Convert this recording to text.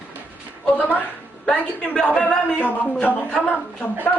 O zaman ben gitmeyeyim, bir haber vermeyeyim. Tamam. Tamam. Tamam.